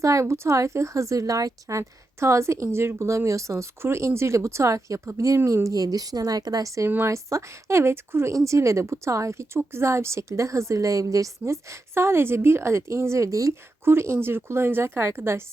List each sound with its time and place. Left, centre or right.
0.0 s speech: right
6.8 s speech: right